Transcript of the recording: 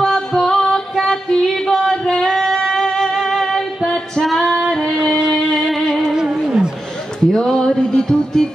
Bocca ti vorrei baciare, fiori di tutti.